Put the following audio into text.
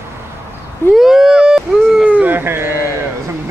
Damn.